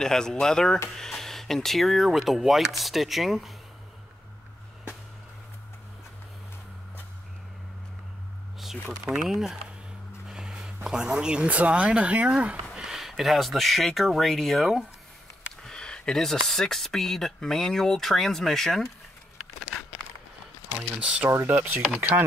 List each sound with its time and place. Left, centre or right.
0.0 s speech: centre
8.8 s speech: centre
12.7 s a sound: centre
13.1 s speech: centre
15.6 s speech: centre
21.0 s speech: centre
21.3 s speech: right